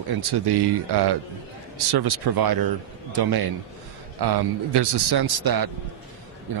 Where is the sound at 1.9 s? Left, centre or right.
Right.